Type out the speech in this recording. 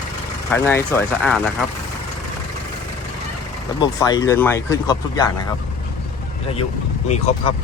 ภายในสวยสะอาดนะครับ ระบบไฟเรือนไมล์ขึ้นครบทุกอย่างนะครับ วิทยุมีครบครับ